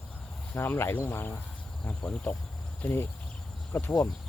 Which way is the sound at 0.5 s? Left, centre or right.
Left.